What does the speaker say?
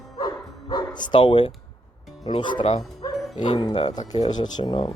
Stoły, lustra i inne takie rzeczy. No.